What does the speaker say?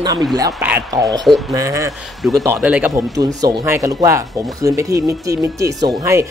นำอีกแล้ว8-6นะฮะดูกันต่อได้เลยครับผมจุนส่งให้กันลูกว่าผมคืนไปที่มิจิมิจิส่งให้